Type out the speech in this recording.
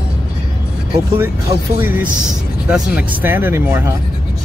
Hopefully this doesn't extend anymore, huh?